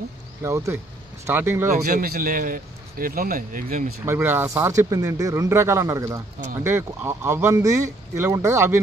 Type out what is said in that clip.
ఇట్లా అవుతాయి స్టార్టింగ్లో. ఎగ్జామినేషన్ ఎట్లా ఉన్నాయి ఎగ్జామినేషన్? మరి ఇప్పుడు ఆ సార్ చెప్పింది ఏంటి, రెండు రకాలు అన్నారు కదా, అంటే అవ్వంది ఇలా ఉంటాయి, అవి.